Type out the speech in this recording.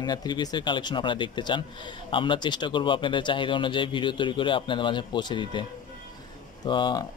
Three পিসের collection আপনারা দেখতে চান, আমরা চেষ্টা করব আপনাদের চাহিদা অনুযায়ী ভিডিও তৈরি করে আপনাদের মাঝে পৌঁছে দিতে। তো।